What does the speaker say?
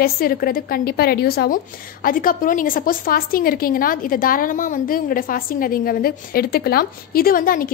Stress இருக்கிறது கண்டிப்பாக reduce ஆகும். அதுக்கப்புறம் நீங்கள் சப்போஸ் ஃபாஸ்டிங் இருக்கீங்கன்னா இதை தாராளமாக வந்து உங்களோட ஃபாஸ்டிங் அதை நீங்கள் வந்து எடுத்துக்கலாம். இது வந்து அன்றைக்கி.